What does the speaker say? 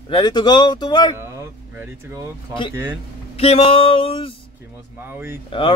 Ready to go to work? Yup, ready to go. Clock in. Kimo's! Kimo's Maui. All